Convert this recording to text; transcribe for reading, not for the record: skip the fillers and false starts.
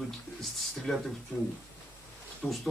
Стріляти в ту сторону.